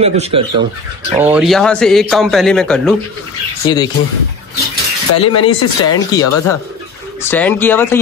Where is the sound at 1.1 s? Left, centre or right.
Centre.